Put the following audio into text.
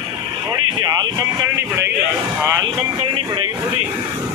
थोड़ी सी हाल कम करनी पड़ेगी, हाल कम करनी पड़ेगी थोड़ी।